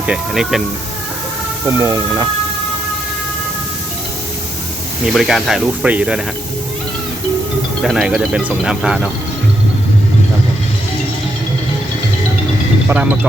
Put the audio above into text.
โอเค อันนี้เป็น อุโมงค์เนาะ มีบริการถ่ายรูปฟรีด้วยนะฮะ ด้านในก็จะเป็นส่งน้ำพระเนาะ ครับผม ปรามก